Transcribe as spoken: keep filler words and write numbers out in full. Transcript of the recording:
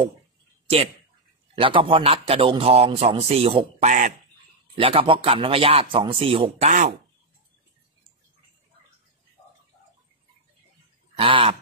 เจ็ด แล้วก็พ่อนัดกระโดงทองสองสี่หกแปด แล้วก็พ่อกันพญาตสองสี่หกเก้า อ่า